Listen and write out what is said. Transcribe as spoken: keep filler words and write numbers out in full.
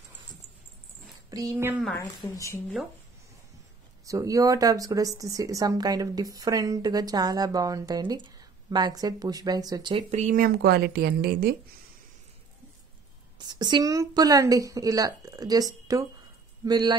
Premium matte ఫినిషింగ్లో. So ear tops కూడా some kind of డిఫరెంట్గా చాలా బాగుంటాయండి. Back side push backs వచ్చాయి. ప్రీమియం క్వాలిటీ అండి ఇది. సింపుల్ అండి, ఇలా జస్ట్ మిల్ల.